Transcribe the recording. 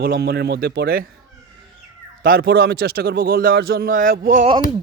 অবলম্বনের মধ্যে পড়ে। তারপরও আমি চেষ্টা করব গোল দেওয়ার জন্য এবং।